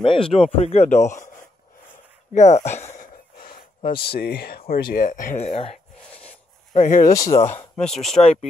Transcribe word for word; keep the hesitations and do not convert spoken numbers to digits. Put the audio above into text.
May's doing pretty good though. We got, let's see, where's he at? Here they are. Right here, this is a Mister Stripey.